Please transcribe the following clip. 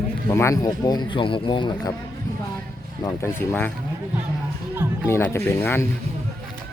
ประมาณ6 โมงช่วง6 โมงแหละครับ น้องจังสีมา นี่น่าจะเป็นงาน